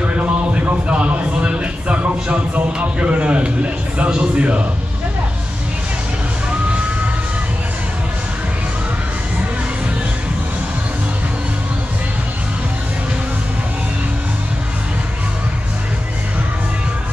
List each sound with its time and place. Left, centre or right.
0.0 s speech: right